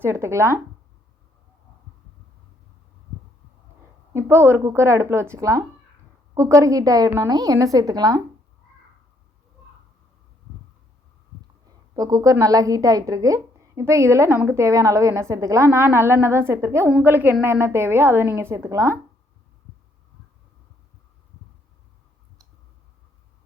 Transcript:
எடுத்துக்கலாம். இப்போ ஒரு குக்கர் அடுப்பில் வச்சுக்கலாம். குக்கர் ஹீட் ஆகிடணுன்னே எண்ணெய் சேர்த்துக்கலாம். இப்போ குக்கர் நல்லா ஹீட் ஆகிட்டுருக்கு. இப்போ இதில் நமக்கு தேவையான அளவு எண்ணெய் சேர்த்துக்கலாம். நான் நல்லெண்ணெய் தான் சேர்த்துருக்கேன். உங்களுக்கு என்ன எண்ணெய் தேவையோ அதை நீங்கள் சேர்த்துக்கலாம்.